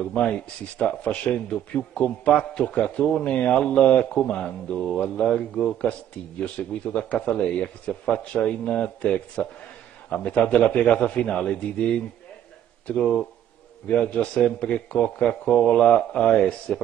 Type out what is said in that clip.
Ormai si sta facendo più compatto Catone al comando, al largo Castiglio, seguito da Cataleia che si affaccia in terza a metà della piegata finale. Di dentro viaggia sempre Coca-Cola AS.